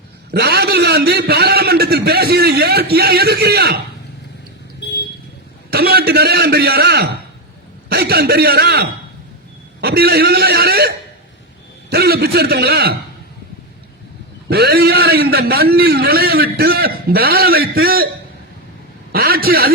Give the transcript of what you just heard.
ராகுல் காந்தி பாராளுமன்றத்தில் பேசியதை ஏற்கியா எதிர்க்கிறியா? தமிழ்நாட்டின் அடையாளம் பெரியாரா? ஐகான் பெரியாரா? அப்படி இல்ல இவங்க யாரு? தெருவில் பிச்சை எடுத்தவங்களா? பெரியாரை இந்த மண்ணில் நுழைய விட்டு வாழ வைத்து ஆட்சி.